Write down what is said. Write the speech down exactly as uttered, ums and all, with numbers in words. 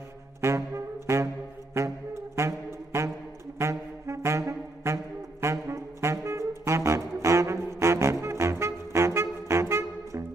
(no speech)